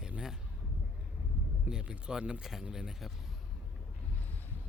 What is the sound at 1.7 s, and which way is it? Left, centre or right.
Speech, centre.